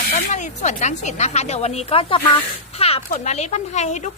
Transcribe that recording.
ต้นมะลิสวนตั้งฉิดนะคะ เดี๋ยววันนี้ก็จะมาผ่าผลมะลิพันธุ์ไทยให้ทุก